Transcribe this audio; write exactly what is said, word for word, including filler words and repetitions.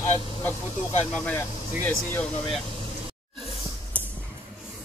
At magputukan mamaya. Sige, see you mamaya.